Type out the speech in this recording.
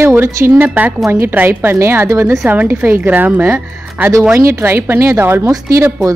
ஒரு சின்ன பேக் வாங்கி ட்ரை பண்ணேன். அது வந்து 75 கிராமு. அது வாங்கி ட்ரை பண்ணி அது ஆல்மோஸ்ட் தீரப்போகுது.